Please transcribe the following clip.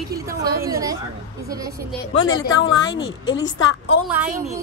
Que ele tá online, né? Mano, ele tá online. Ele está online.